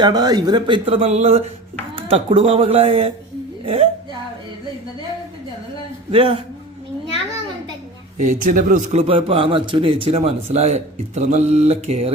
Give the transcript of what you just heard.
എടാ, ഇവരെപ്പ ഇത്ര നല്ല തക്കുടുബാബകളായേ. ഏച്ചിന്റെ പേര് സ്കൂളിൽ പോയപ്പോ ആ അച്ഛനും ഏച്ചിനെ മനസ്സിലായ ഇത്ര നല്ല കെയർ.